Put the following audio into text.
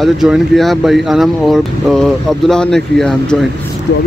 आज ज्वाइन किया है भाई अनम और अब्दुल्ला ने किया है ज्वाइन। तो अभी।